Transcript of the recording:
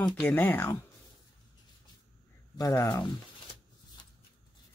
Funky now. But.